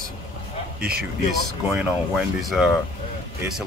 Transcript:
Issue is going on when this AC.